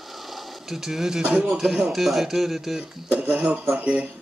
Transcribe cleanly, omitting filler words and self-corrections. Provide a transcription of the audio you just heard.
I want the health back. There's a health back here.